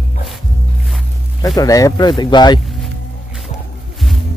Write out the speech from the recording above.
Rất là đẹp, rất là tuyệt vời.